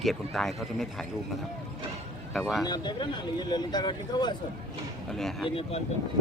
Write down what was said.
กียรติคนตายเขาจะไม่ถ่ายรูปนะครับ แต่ว่า आप देख रहे हैं ना, ये ललिता घाट लिखा हुआ है सर। อันเนี้ยฮะ ये नेपाल का।